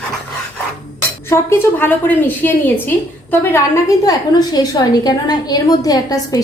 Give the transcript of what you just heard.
সব কিছু ভালো করে মিশিয়ে নিয়েছি। তবে রান্না কিন্তু এখনো শেষ হয়নি, কেননা এর মধ্যে একটা